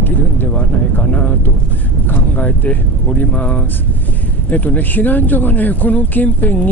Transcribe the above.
きるんではないかなと考えております。避難所がね、この近辺に。